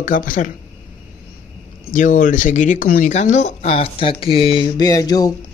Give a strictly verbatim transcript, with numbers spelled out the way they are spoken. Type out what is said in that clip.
Que va a pasar. Yo le seguiré comunicando hasta que vea yo.